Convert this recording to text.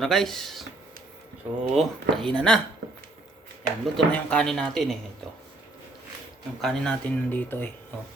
Na guys. So, kainan na. Yan, luto na yung kanin natin eh. Ito. Yung kanin natin dito eh. Oh.